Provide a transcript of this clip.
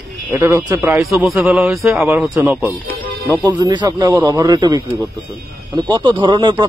এটার হচ্ছে প্রাইসও বসে ফেলা হয়েছে, আবার হচ্ছে নকল নকল জিনিস আপনি আবার ওভার রেটে বিক্রি করতেছেন। মানে কত ধরনের।